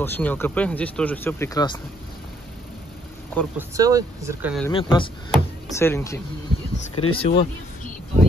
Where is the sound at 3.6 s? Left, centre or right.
Centre.